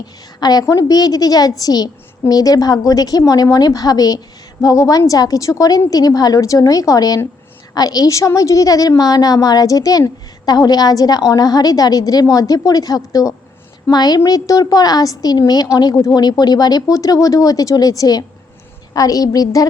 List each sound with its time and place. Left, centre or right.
0.3 s a woman's voice: left